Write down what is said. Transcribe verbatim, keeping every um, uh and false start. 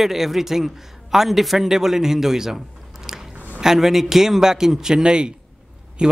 Everything undefendable in Hinduism. And when he came back in Chennai, he